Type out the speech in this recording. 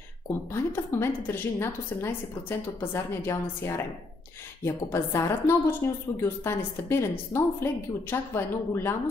Компанията в момента държи над 18% от пазарния дял на CRM. И ако пазарът на облачни услуги остане стабилен, Snowflake ги очаква едно голямо.